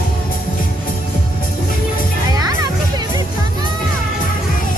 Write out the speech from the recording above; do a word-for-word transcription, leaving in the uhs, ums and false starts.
अयान, आपका फेवरेट गाना।